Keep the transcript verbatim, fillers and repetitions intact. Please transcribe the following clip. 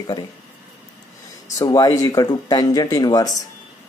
करें। So y is equal to tangent inverse।